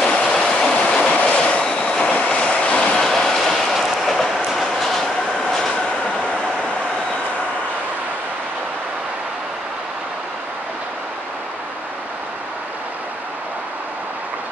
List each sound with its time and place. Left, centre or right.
0.0 s train: centre
1.2 s train: left
3.0 s train: centre